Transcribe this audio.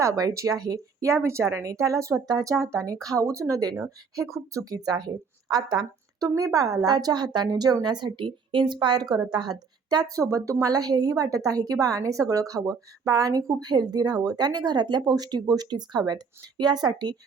लावायची आहे या विचाराने त्याला स्वतःच्या हाताने खाऊच न देणं हे खूप चुकीचं आहे. आता तुम्ही बाळाला त्याच्या हाताने जेवण्यासाठी इन्स्पायर करत आहात, त्याचसोबत तुम्हाला हेही वाटत आहे की बाळाने सगळं खावं, बाळाने खूप हेल्दी राहावं, त्याने घरातल्या पौष्टिक गोष्टीच खाव्यात. यासाठी.